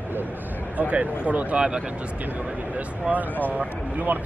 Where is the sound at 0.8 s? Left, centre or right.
Right.